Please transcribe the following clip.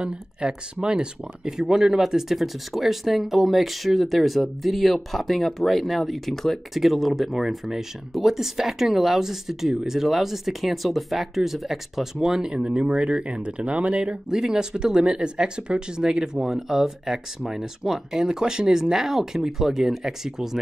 X minus 1. If you're wondering about this difference of squares thing, I will make sure that there is a video popping up right now that you can click to get a little bit more information. But what this factoring allows us to do is it allows us to cancel the factors of x plus 1 in the numerator and the denominator, leaving us with the limit as x approaches negative 1 of x minus 1. And the question is, now can we plug in x equals